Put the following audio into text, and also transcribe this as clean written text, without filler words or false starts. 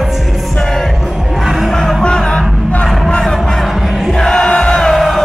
You say, I wanna, wanna, wanna, wanna, yeah.